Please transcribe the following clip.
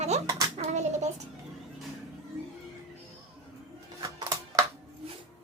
అలాగే అల్లం వెల్లుల్లి పేస్ట్.